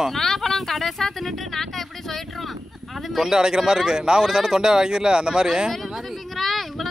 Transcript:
நாப்பழம் கடைசா தின்னுட்டு நாக்கா எப்படி சொல்லிட்டுருவோம், அது தொண்டை அடைக்கிற மாதிரி இருக்கு. நான் ஒரு தடவை தொண்டை அடைக்கல அந்த மாதிரி. இவ்வளவு.